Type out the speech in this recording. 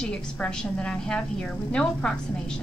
Expression that I have here with no approximation.